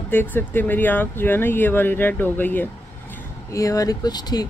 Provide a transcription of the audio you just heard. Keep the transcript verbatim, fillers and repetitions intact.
देख सकते हैं मेरी आंख जो है ना ये वाली रेड हो गई है, ये वाली कुछ ठीक।